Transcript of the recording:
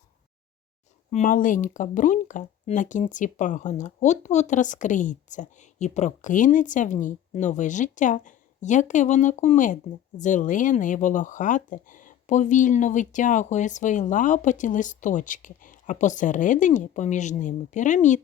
Маленька брунька на кінці пагона от-от розкриється і прокинеться в ній нове життя, яке воно кумедне, зелене і волохате, повільно витягує свої лапаті листочки, а посередині поміж ними пірамідка.